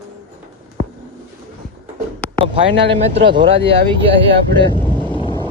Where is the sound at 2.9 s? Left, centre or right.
Right.